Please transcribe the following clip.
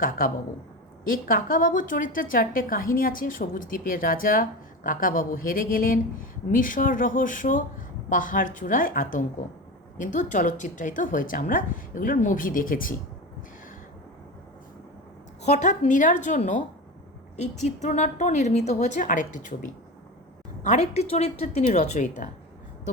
কাকাবাবু। এই কাকাবাবুর চরিত্রের চারটে কাহিনী আছে। সবুজ দ্বীপের রাজা, কাকাবাবু হেরে গেলেন, মিশর রহস্য, পাহাড় চূড়ায় আতঙ্ক। কিন্তু চলচ্চিত্রায়িত হয়েছে, আমরা এগুলোর মুভি দেখেছি। হঠাৎ নীরার জন্য এই চিত্রনাট্য নির্মিত হয়েছে আরেকটি ছবি, আরেকটি চরিত্রের তিনি রচয়িতা। তো।